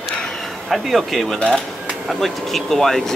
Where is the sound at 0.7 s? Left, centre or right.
Centre.